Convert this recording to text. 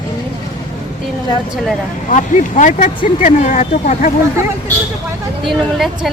তৃণমূলের ছেলেরা। আপনি ভয় পাচ্ছেন কেন এত কথা বলতে? তৃণমূলের ছেলে।